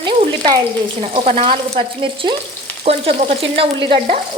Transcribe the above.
ఉల్లిపాయలు చేసిన ఒక 4 పచ్చిమిర్చి, కొంచెం ఒక చిన్న ఉల్లిగడ్డ.